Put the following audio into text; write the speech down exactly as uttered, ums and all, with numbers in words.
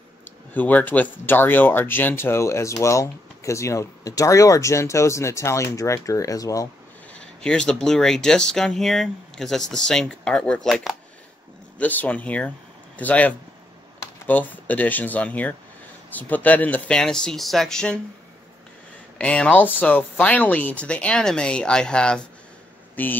Who worked with Dario Argento as well, because, you know, Dario Argento is an Italian director as well. Here's the Blu-ray disc on here, because that's the same artwork like this one here, because I have both editions on here. So put that in the fantasy section. And also, finally, to the anime, I have the